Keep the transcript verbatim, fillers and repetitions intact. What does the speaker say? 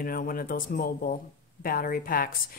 You know, one of those mobile battery packs.